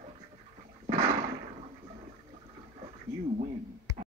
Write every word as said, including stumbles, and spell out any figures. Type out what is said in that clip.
You win.